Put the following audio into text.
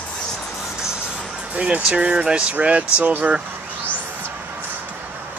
Great interior, nice red, silver.